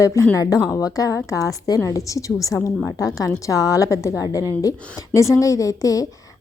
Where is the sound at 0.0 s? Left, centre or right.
Left.